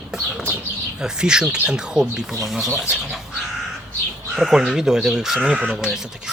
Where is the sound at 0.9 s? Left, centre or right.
Centre.